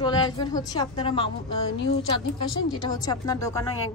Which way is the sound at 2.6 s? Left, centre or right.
Centre.